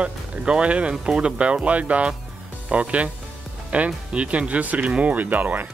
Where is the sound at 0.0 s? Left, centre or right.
Right.